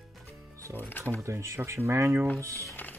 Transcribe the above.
So it comes with the instruction manuals.